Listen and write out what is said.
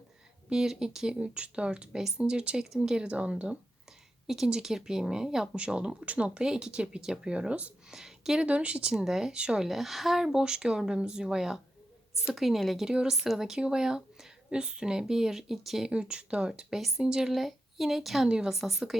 1, 2, 3, 4, 5 zincir çektim, geri döndüm. İkinci kirpiğimi yapmış oldum. Uç noktaya iki kirpik yapıyoruz. Geri dönüş için de şöyle her boş gördüğümüz yuvaya sık iğne ile giriyoruz. Sıradaki yuvaya üstüne 1, 2, 3, 4, 5 zincirle yine kendi yuvasına sık